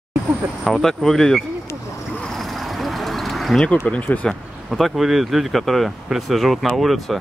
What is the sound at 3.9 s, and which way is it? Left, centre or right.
Speech, left.